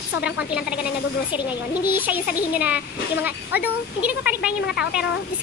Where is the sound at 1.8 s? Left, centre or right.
Centre.